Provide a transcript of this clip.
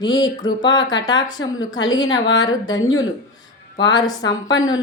నీ కృపా కటాక్షములు కలిగిన వారు ధన్యులు, వారు సంపన్నులు.